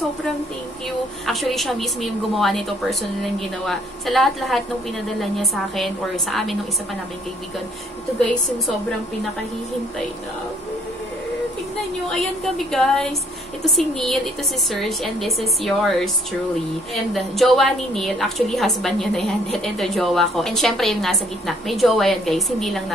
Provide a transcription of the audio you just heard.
Sobrang thank you. Actually, siya mismo yung gumawa nito, personal lang ginawa. Sa lahat-lahat ng pinadala niya sa akin or sa amin ng isa pa namin kaibigan. Ito guys, yung sobrang pinakahihintay namin. Tingnan nyo. Ayan kami guys. Ito si Neil, ito si Serge, and this is yours truly. And jowa ni Neil, actually husband niya na yan. And ito jowa ko. And syempre yung nasa gitna. May jowa yan guys, hindi lang